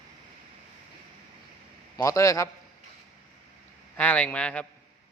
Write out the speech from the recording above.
มอเตอร์ครับ 5 แรงม้าครับ